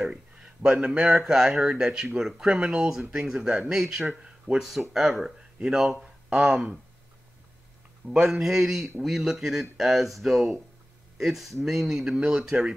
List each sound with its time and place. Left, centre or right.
0.0 s a sound: centre
1.1 s speech: centre
8.1 s speech: centre